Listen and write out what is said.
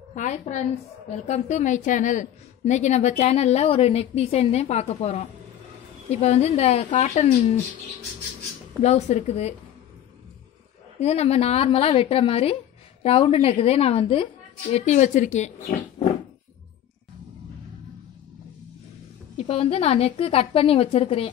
Hi friends, welcome to my channel. இன்றைக்கி நம்ம சேனலில் ஒரு நெக் டிசைன் தான் பார்க்க போகிறோம். இப்போ வந்து இந்த காட்டன் ப்ளவுஸ் இருக்குது. இது நம்ம நார்மலாக வெட்டுற மாதிரி ரவுண்டு நெக்கு தான் நான் வந்து வெட்டி வச்சுருக்கேன். இப்போ வந்து நான் நெக்கு கட் பண்ணி வச்சுருக்கிறேன்.